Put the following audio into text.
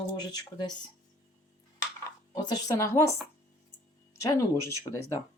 Ложечку десь. Оце ж все на глаз. Чайну ложечку десь, да.